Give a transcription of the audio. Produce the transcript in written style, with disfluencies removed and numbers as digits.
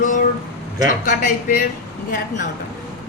ছক্কা টাইপের ঘ্যাট না ওটা।